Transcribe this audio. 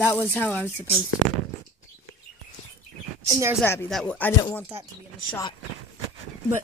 That was how I was supposed to do it. And there's Abby. I didn't want that to be in the shot. But.